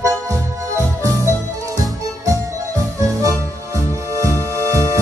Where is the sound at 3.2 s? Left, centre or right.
Right.